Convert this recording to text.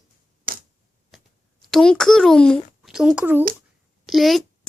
동크로.